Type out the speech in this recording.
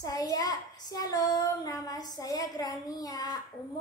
Saya Shalom, nama saya Grania, umur